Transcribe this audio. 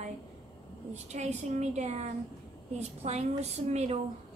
He's chasing me down. He's playing with some middle.